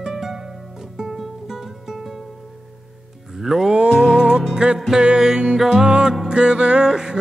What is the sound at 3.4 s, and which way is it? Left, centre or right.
Music, centre.